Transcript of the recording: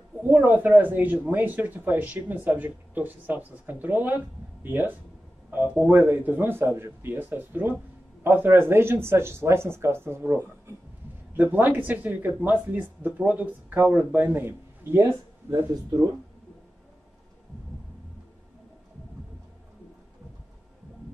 Or authorized agent may certify a shipment subject to Toxic Substance Control Act. Yes. Or whether it is not subject. Yes, that's true. Authorized agent such as licensed customs broker. The blanket certificate must list the products covered by name. Yes, that is true.